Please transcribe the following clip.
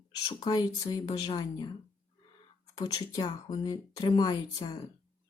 Шукають свої бажання в почуттях, вони тримаються.